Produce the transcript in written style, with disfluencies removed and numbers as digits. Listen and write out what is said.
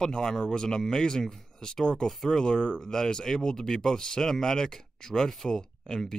Oppenheimer was an amazing historical thriller that is able to be both cinematic, dreadful, and